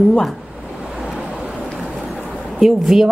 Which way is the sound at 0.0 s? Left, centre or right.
Centre.